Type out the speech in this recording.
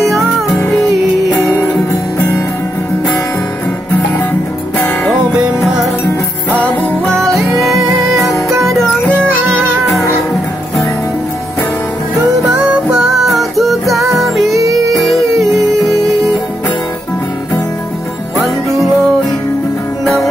On me. Oh memang hamu ale angka dongan, tu Bapa tu hami. Manduloi nang